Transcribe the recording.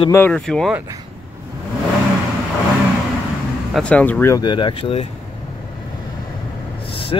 The motor if you want. That sounds real good, actually.